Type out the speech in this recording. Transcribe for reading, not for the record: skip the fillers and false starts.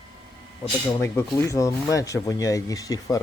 Отака вона якби екологічна, вона менше воняє, ніж ті фарби.